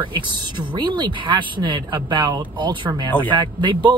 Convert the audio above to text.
Extremely passionate about Ultraman. The fact they both